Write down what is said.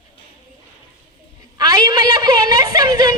आई, मला कोणच समजून.